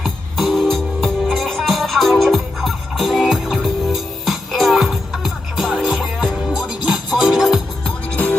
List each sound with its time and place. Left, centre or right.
0.0 s music: centre
8.1 s music: left